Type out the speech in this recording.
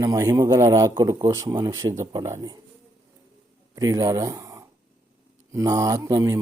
మహిమగల రాకడ కోసం మనం సిద్ధపడాలి. ప్రియులారా, నా ఆత్మ మీ.